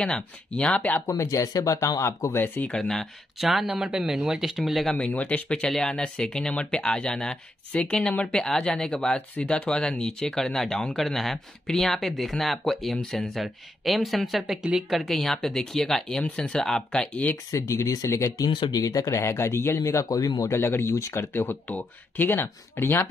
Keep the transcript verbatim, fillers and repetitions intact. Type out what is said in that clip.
है ना। यहाँ पे आपको मैं जैसे बताऊं आपको वैसे ही करना है। चार नंबर पे मैनुअल टेस्ट मिलेगा, मैनुअल टेस्ट पे चले आना है। सेकंड नंबर पे आ जाना है। सेकंड नंबर पे आ जाने के बाद सीधा थोड़ा सा नीचे करना, डाउन करना है। फिर यहाँ पे देखना है आपको M sensor, M sensor पे क्लिक करके यहाँ पे देखिएगा एम सेंसर आपका एक से डिग्री से लेकर तीन सौ डिग्री तक रहेगा, रियलमी का कोई भी मॉडल अगर यूज करते हो तो, ठीक है ना। और यहाँ पे।